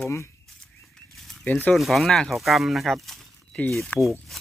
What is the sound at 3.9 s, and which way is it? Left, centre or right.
Speech, left.